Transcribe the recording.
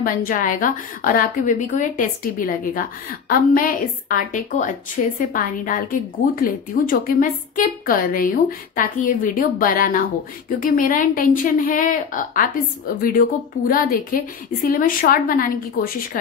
बन जाएगा और आपके बेबी को ये टेस्टी भी लगेगा। अब मैं इस आटे को अच्छे से पानी डाल के गूंथ लेती हूँ, जो कि मैं स्किप कर रही हूँ ताकि ये वीडियो बड़ा ना हो, क्योंकि मेरा इंटेंशन है आप इस वीडियो को पूरा देखें, इसीलिए मैं शॉर्ट बनाने की कोशिश कर।